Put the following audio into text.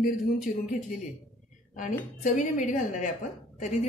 धुवून चिरून घेतलेली आहे आणि चवीने मीठ घालणार आहे आपण, तरी.